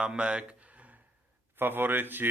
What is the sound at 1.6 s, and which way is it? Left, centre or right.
Speech, right.